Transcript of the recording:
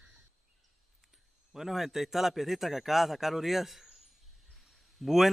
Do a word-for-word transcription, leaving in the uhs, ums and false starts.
Bueno, gente, ahí está la piecita que acaba de sacar Urias. Buena.